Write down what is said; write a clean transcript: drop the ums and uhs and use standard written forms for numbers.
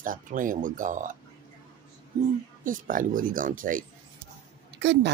Stop playing with God. That's probably what he gonna take. Good night.